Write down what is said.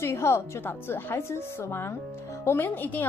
最后就导致孩子死亡。我们一定要。